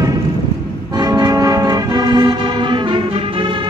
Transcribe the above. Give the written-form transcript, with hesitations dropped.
(no speech)